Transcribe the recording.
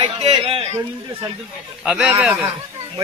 अबे अबे अबे।